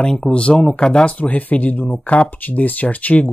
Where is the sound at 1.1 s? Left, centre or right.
Left.